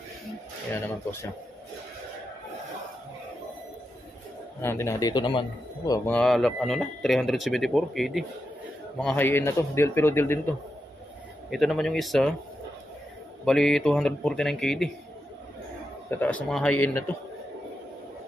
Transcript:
Ayan naman po siya. Dito naman. Oh, mga ano na, 374 KD. Mga high-end na to. Dell, pero Dell din to. Ito naman yung isa. Bali 249 KD. Tataas ng mga high-end na to.